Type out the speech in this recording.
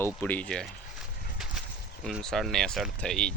ઉપડી જાય. ઉનસળ નેસળ થઈ.